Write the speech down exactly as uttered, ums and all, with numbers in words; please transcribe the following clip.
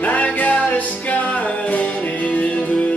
I got a scar that ain't ever.